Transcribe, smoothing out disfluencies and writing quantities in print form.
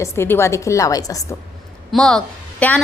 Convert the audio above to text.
असते, दिवा देखील लावायचा असतो. मग.